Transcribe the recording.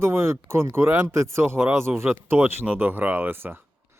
Думаю, конкуренти цього разу вже точно догралися.